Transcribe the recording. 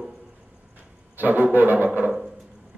చదువుకోవడం అక్కడ.